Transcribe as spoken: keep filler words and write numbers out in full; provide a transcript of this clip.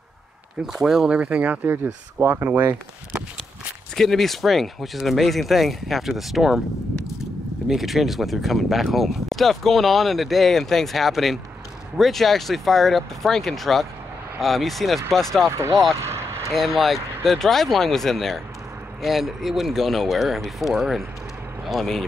And quail and everything out there just squawking away. It's getting to be spring, which is an amazing thing after the storm that me and Katrina just went through coming back home. Stuff going on in the day and things happening. Rich actually fired up the Franken truck. Um, you've seen us bust off the lock, and like the drive line was in there, and it wouldn't go nowhere before. And well, I mean, you